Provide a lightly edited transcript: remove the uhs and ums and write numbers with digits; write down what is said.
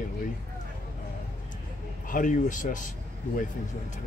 Lee. How do you assess the way things went today?